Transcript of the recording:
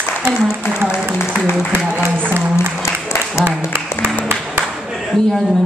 And Mike McCarthy, too, for that last song. We are the